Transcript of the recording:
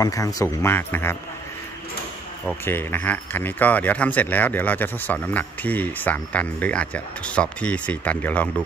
ค่อนข้างสูงมากนะครับ โอเคนะฮะคันนี้ก็เดี๋ยวทำเสร็จแล้วเดี๋ยวเราจะทดสอบน้ำหนักที่ 3 ตัน หรืออาจจะทดสอบที่ 4 ตัน เดี๋ยวลองดู